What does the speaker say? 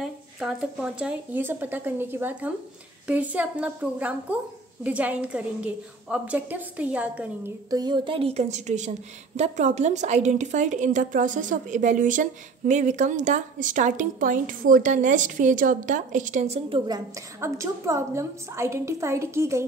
कहाँ तक पहुँचा है, ये सब पता करने के बाद हम फिर से अपना प्रोग्राम को डिजाइन करेंगे, ऑब्जेक्टिव्स तैयार करेंगे। तो ये होता है reconsideration. The problems identified in the process of evaluation may become the starting point for the next phase of the extension program. अब जो प्रॉब्लम्स आइडेंटिफाइड की गई।